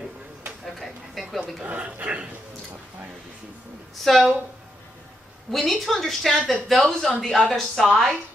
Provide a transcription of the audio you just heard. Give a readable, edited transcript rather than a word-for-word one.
Okay, I think we'll be good. So we need to understand that those on the other side